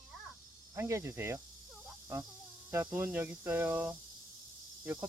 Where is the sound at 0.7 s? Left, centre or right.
Right.